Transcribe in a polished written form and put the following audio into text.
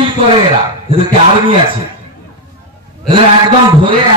করে এরা, এদেরকে আর্মি আছে, এদের একদম ধরে।